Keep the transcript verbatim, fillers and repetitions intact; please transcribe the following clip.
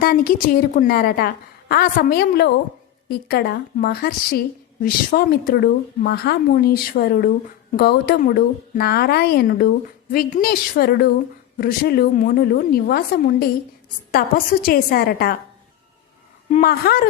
ప్రాంతానికి చేరుకున్నారట. ఆ సమయంలో ఇక్కడ మహర్షి విశ్వామిత్రుడు, మహామునీశ్వరుడు, గౌతముడు, నారాయణుడు, విఘ్నేశ్వరుడు, ఋషులు, మునులు నివాసముండి తపస్సు చేశారట. మహా.